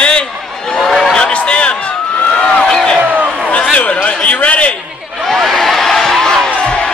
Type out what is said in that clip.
You understand? Okay, let's do it. Are you ready?